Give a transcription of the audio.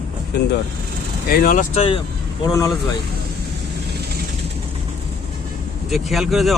সুন্দর। এই নলেজটাই বড় নলেজ ভাই, যে খেয়াল করে যে।